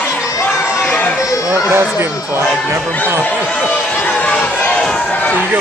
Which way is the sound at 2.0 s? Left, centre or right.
Right.